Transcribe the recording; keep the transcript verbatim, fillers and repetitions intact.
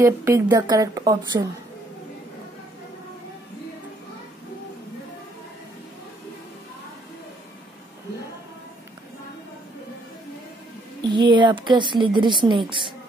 Pick the correct option. ये है आपके स्लिदरी स्नेक्स।